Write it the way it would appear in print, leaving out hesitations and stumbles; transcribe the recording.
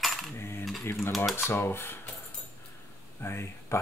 And even the likes of a